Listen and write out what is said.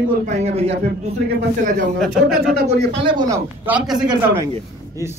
बोल पाएंगे भैया, फिर दूसरे के पास चला जाऊंगा। छोटा छोटा बोलिए, पहले बोला हूँ तो आप कैसे गर्दा उड़ाएंगे? इस।